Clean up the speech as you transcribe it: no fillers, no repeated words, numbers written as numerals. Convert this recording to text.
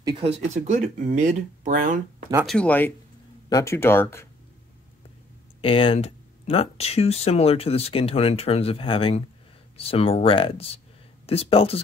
because it's a good mid-brown, not too light, not too dark, and not too similar to the skin tone in terms of having some reds. This belt is